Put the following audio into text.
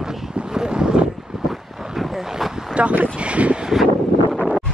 Yeah. Stop it.